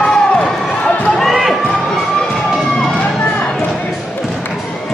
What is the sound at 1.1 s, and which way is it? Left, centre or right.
Run, centre.